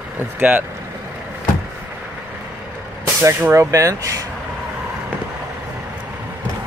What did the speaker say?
It's got second row bench.